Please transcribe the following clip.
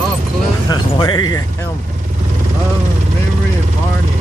Golf club. Wear your helmet. Love and memory of Barney.